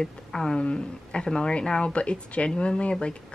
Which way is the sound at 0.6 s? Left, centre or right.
Left.